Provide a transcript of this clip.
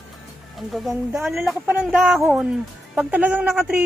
Ang gaganda. Ang lalaki pa ng dahon. Pag talagang naka 3